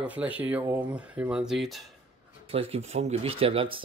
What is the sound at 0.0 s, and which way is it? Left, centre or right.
Speech, centre.